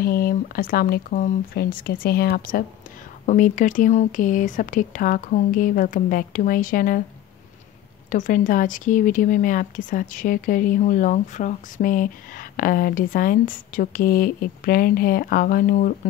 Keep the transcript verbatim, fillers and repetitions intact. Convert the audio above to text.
अस्सलाम वालेकुम फ्रेंड्स, कैसे हैं आप सब? उम्मीद करती हूँ कि सब ठीक ठाक होंगे। Welcome back to my channel. तो फ्रेंड्स, आज की वीडियो में मैं आपके साथ शेयर कर रही हूँ लॉन्ग फ्रॉक्स में डिज़ाइंस, जो कि एक ब्रांड है आगा नूर।